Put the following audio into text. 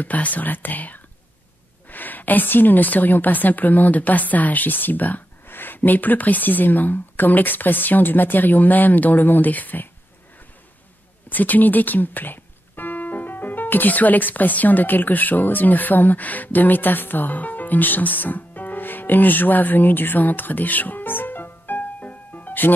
Pas sur la terre. Ainsi, nous ne serions pas simplement de passage ici-bas, mais plus précisément comme l'expression du matériau même dont le monde est fait. C'est une idée qui me plaît. Que tu sois l'expression de quelque chose, une forme de métaphore, une chanson, une joie venue du ventre des choses. Je n'ai